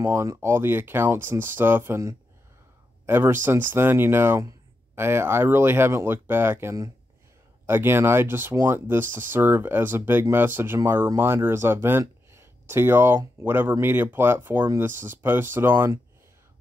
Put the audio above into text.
On all the accounts and stuff, and ever since then, you know, I really haven't looked back. And again, I just want this to serve as a big message and my reminder as I vent to y'all, whatever media platform this is posted on.